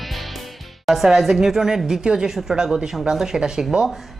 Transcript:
Sir Isaac নিউটনের দ্বিতীয় যে সূত্রটা গতি সংক্রান্ত সেটা শিখব।